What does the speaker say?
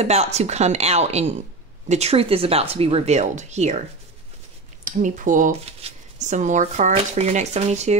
About to come out and the truth is about to be revealed here. Let me pull some more cards for your next 72.